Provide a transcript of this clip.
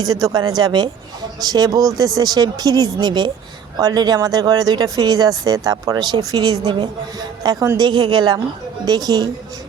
ফ্রিজের দোকানে যাবে। সে বলতেছে সে ফ্রিজ নেবে। অলরেডি আমাদের ঘরে দুইটা ফ্রিজ আছে, তারপরে সে ফ্রিজ নেবে। এখন দেখে গেলাম, দেখি।